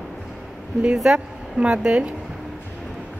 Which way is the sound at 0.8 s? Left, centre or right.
Centre.